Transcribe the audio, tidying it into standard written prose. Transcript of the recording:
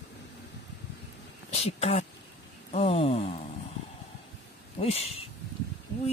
Sikat. Wish.